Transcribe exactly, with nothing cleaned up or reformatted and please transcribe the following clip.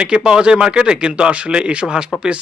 অনেকে পাওয়া যায় মার্কেটে, কিন্তু আসলে এইসব হাঁসপাপিস।